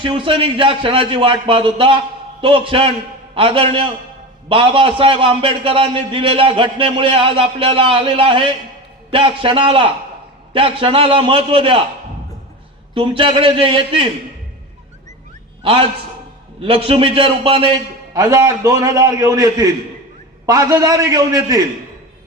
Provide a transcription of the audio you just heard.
शिवसैनिक ज्या क्षणाची वाट पाहत होता तो क्षण आदरणीय बाबासाहेब आंबेडकरांनी दिलेल्या घटनेमुळे आज आपल्याला आलेला आहे. त्या क्षणाला महत्व द्या. तुमच्याकडे जे येतील, आज लक्ष्मीच्या रूपाने 1000, 2000 घेऊन येतील, 5000 घेऊन येतील.